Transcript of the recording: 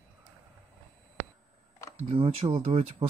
Для начала давайте